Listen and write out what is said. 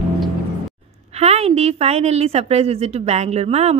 Hi అండి, finally surprise visit to Bengaluru. మా